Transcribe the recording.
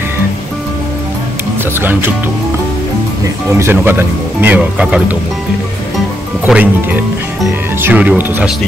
さすがにちょっとね、お店の方にも迷惑かかると思うんで、これにて、終了とさせて。